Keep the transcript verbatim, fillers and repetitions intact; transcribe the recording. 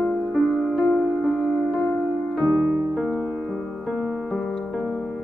(no speech)